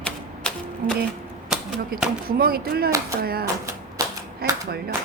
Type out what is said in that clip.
이게 이렇게 좀 구멍이 뚫려 있어야 할걸요.